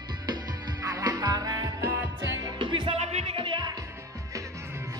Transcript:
Ala. Bisa lagu ini kali ya?